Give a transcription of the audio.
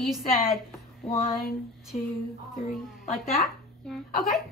You said 1, 2, 3, like that? Yeah. Okay.